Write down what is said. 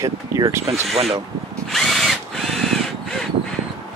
Hit your expensive window.